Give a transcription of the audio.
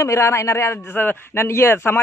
Erana ena reya nen iye samaj.